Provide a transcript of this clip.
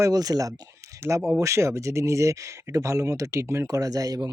সবাই বলছে লাভ, লাভ অবশ্যই হবে যদি নিজে একটু ভালো মতো ট্রিটমেন্ট করা যায় এবং।